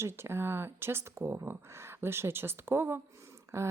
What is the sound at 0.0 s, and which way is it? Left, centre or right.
Speech, right.